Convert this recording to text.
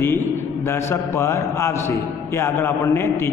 દશક પર આવશે. એ આગળ આપણને.